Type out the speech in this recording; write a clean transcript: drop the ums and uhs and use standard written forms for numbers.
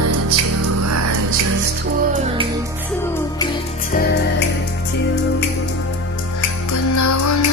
You, I just wanted to protect you, but now I'm.